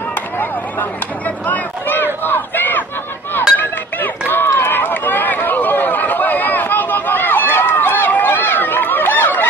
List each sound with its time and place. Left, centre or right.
0.1 s a sound: left
2.2 s crowd: left
4.3 s run: left